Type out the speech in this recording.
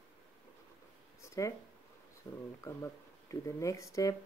Step. So come up to the next step.